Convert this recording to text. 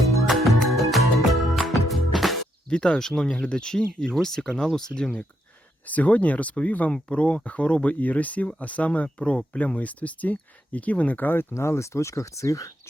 Вітаю, шановні глядачі і гості каналу Садівник. Сьогодні я розповів вам про хвороби ірисів, а саме про плямистості, які виникають на листочках цих